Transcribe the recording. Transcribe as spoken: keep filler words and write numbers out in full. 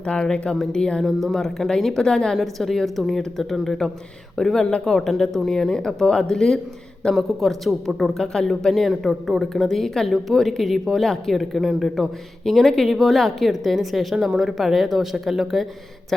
താഴെ കമൻറ്റ് ചെയ്യാനൊന്നും മറക്കണ്ട. ഇനിയിപ്പോൾ ഇതാ ഞാനൊരു ചെറിയൊരു തുണി എടുത്തിട്ടുണ്ട് കേട്ടോ. ഒരു വെള്ള കോട്ടന്റെ തുണിയാണ്. അപ്പോൾ അതിൽ നമുക്ക് കുറച്ച് ഉപ്പിട്ട് കൊടുക്കാം. കല്ലുപ്പ് തന്നെയാണ് കേട്ടോ ഇട്ട് കൊടുക്കുന്നത്. ഈ കല്ലുപ്പ് ഒരു കിഴി പോലെ ആക്കി എടുക്കുന്നുണ്ട് കേട്ടോ. ഇങ്ങനെ കിഴി പോലെ ആക്കി എടുത്തതിന് ശേഷം നമ്മളൊരു പഴയ ദോശക്കല്ലൊക്കെ